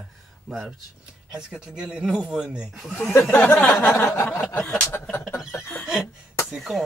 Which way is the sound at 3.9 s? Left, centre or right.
Left.